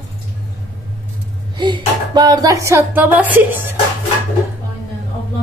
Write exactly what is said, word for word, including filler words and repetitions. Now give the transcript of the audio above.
Bardak çatlaması. Aynen ablam.